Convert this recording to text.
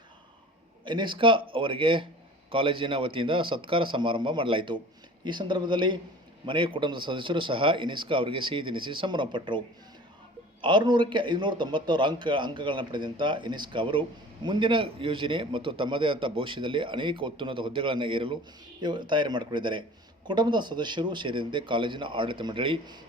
ಎನಿಸ್ಕಾ ಅವರಿಗೆ ಕಾಲೇಜಿನ ವತಿಯಿಂದ ಸತ್ಕಾರ ಸಮಾರಂಭ ಮಾಡಲಾಯಿತು. ಈ ಸಂದರ್ಭದಲ್ಲಿ ಮನೆಯ ಕುಟುಂಬದ ಸದಸ್ಯರು ಸಹ ಎನಿಸ್ಕಾ ಅವರಿಗೆ ಸಿಹಿ ತಿನ್ನಿಸಿ ಸಂಭ್ರಮಪಟ್ಟರು. 600ಕ್ಕೆ 596 ಅಂಕಗಳನ್ನು ಪಡೆದಂಥ ಎನಿಸ್ಕಾ ಅವರು ಮುಂದಿನ ಯೋಜನೆ ಮತ್ತು ತಮ್ಮದೇ ಆದಂಥ ಭವಿಷ್ಯದಲ್ಲಿ ಅನೇಕ ಉತ್ತಮ ಹುದ್ದೆಗಳನ್ನು ಏರಲು ತಯಾರಿ ಮಾಡಿಕೊಂಡಿದ್ದಾರೆ. ಕುಟುಂಬದ ಸದಸ್ಯರು ಸೇರಿದಂತೆ ಕಾಲೇಜಿನ ಆಡಳಿತ ಮಂಡಳಿ.